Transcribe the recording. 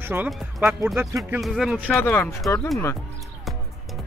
Oğlum. Bak burada Türk Yıldızları'nın uçağı da varmış, gördün mü?